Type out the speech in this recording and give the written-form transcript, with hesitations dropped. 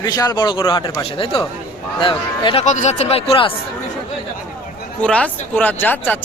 বিশাল বড় গরু হাটের পাশে, তাই তো? যাই হোক, এটা কত যাচ্ছেন ভাই? কুরাস, কুরাস, কুরাস জাত।